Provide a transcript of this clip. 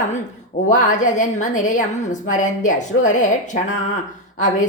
ഉവാച ജന്മനിലയം സ്മരന്ത്യശ്രുകരേക്ഷണ.